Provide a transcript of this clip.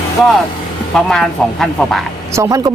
ก็ประมาณ 2,000กว่าบาท 2,000กว่า